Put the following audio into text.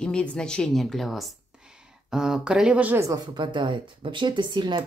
Иметь значение для вас. Королева жезлов выпадает. Вообще это сильная